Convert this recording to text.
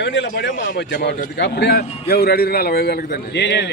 నిలబడే మా మధ్య మాట అప్పుడే ఎవరు అడిగిన 40,000కి దాన్ని.